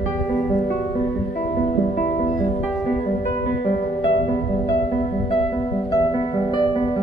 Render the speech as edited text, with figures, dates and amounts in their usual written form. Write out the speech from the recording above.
(no speech)